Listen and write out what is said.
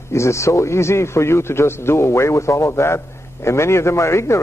Is it so easy for you to just do away with all of that? And many of them are ignorant.